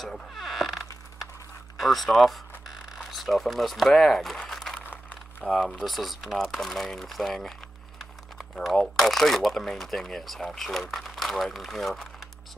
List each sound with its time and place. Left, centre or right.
0.0 s creak: centre
1.8 s speech: centre
4.4 s crumpling: centre
4.7 s crumpling: centre
5.4 s speech: centre